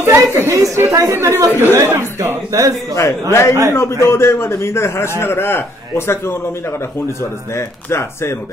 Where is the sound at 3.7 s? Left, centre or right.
Left.